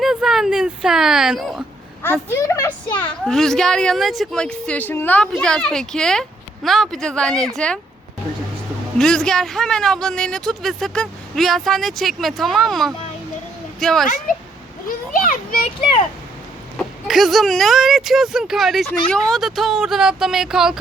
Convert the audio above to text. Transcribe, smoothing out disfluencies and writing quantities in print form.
Özendin sen? Atlıyorum aşağı. Rüzgar yanına çıkmak istiyor şimdi. Ne yapacağız peki? Ne yapacağız anneciğim? Rüzgar, hemen ablanın elini tut ve sakın Rüya sen de çekme, tamam mı? Yavaş. Anne, Rüzgar bekle. Kızım, ne öğretiyorsun kardeşine? Ya o da ta oradan atlamaya kalk.